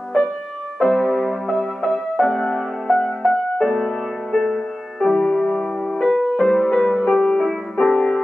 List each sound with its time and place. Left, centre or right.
0.7 s music: centre
5.0 s music: centre